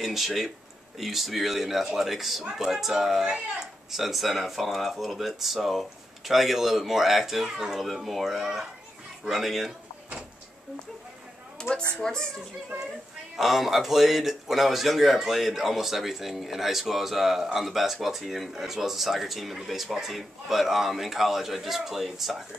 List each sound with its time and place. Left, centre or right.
0.0 s speech: centre
3.3 s speech: centre
3.9 s speech: centre
11.6 s a sound: centre
12.0 s a woman's voice: centre
13.4 s speech: centre